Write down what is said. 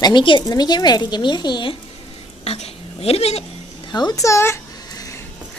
Let me get ready. Give me a hand. Okay, wait a minute. Hold on.